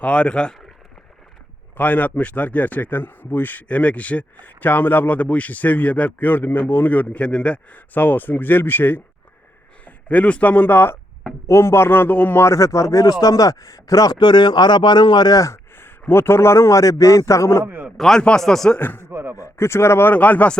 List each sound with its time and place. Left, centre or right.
0.0 s speech: centre
1.7 s speech: left
10.1 s speech: centre
12.4 s a man's voice: left
15.8 s a man's voice: left
17.9 s speech: centre
18.8 s speech: left
19.1 s speech: right
19.4 s speech: left
20.1 s speech: left